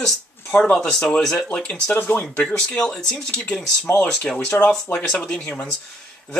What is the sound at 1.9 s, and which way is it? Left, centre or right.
Speech, left.